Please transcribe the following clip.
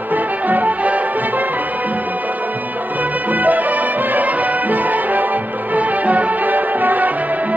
(no speech)